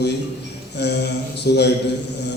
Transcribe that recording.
പോയി സുഖമായിട്ട്.